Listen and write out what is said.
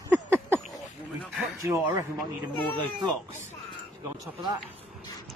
Do you know what? I reckon we might need more of those blocks to go on top of that.